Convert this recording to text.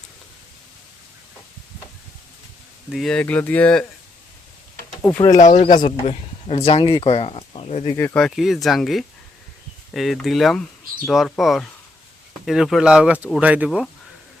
দিয়ে এগুলো দিয়ে উপরে লাউয়ের গাছ উঠবে। আর জাঙ্গি কয়, আর এদিকে কয় কি জাঙ্গি। এই দিলাম, দেওয়ার পর এর উপরে লাউ গাছ উঠাই দিব।